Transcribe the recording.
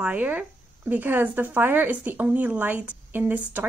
Fire, because the fire is the only light in this dark.